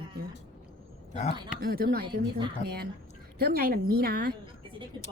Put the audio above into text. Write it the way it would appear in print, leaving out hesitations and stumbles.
เออเทอมหน่อยเทอมแมนเทอมใหญ่นั่นมีนะ สิได้ขึ้นป.